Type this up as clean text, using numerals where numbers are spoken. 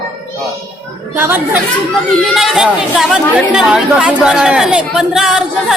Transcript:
गावात घरी सुद्धा दिली नाही त्यांनी. गावात घरी नाही दिली. 5 वर्ष झाले, 15 अर्ज झाले.